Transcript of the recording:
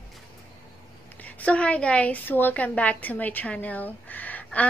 So hi guys! Welcome back to my channel.